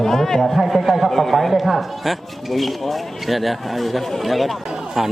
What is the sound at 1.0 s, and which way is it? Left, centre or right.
Speech, centre.